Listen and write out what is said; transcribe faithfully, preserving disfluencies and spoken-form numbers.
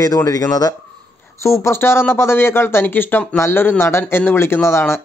ചെയ്തുകൊണ്ടിരിക്കുന്നത്. Super star എന്ന പദവിയേക്കാൾ തനിക്കിഷ്ടം നല്ലൊരു നടൻ എന്ന് വിളിക്കുന്നതാണ്.